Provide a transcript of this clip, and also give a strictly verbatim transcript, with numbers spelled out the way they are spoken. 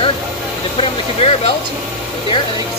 And they put it on the conveyor belt right there, and then you can